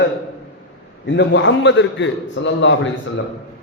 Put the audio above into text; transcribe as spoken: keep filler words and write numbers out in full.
இந்த முஹம்மதிற்கு ஸல்லல்லாஹு அலைஹி வஸல்லம்.